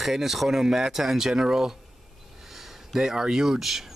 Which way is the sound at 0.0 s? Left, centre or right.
Centre.